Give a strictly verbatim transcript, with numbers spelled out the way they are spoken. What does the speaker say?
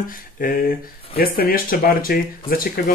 Y, Jestem jeszcze bardziej zaciekawiony.